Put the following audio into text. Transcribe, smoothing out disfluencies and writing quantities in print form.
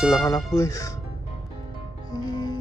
Silakan aku guys.